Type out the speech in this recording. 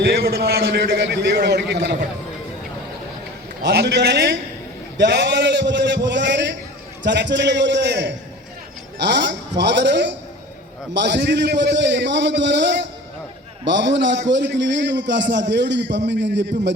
దేవుడు ఉన్నాడో లేడు కానీ దేవుడు వాడికి కనపడు. అందుకని దేవాలయం పోతే పూజారి, చర్చిలకు పోతే ఫాదరు, మసీదులు పోతే ఇమాము ద్వారా బాబు నా కోరికలు ఇవి, నువ్వు కాస్త ఆ దేవుడికి పంపించని చెప్పి.